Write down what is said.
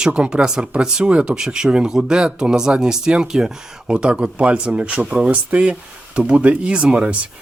Якщо компресор працює, тобто якщо він гуде, то на задній стінці, отак от пальцем, якщо провести, то буде ізморозь.